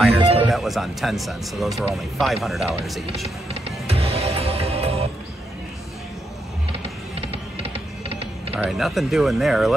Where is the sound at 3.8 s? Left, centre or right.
Right.